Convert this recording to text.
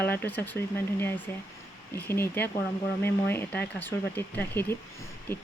কালাৰটো চাওকচোন, ইমান ধুনীয়া হৈছে। এইখিনি এতিয়া গৰম গৰমে মই এটা কাঁচৰ বাতিত ৰাখি দিম।